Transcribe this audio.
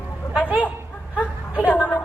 ไปสิ ฮะให้ดู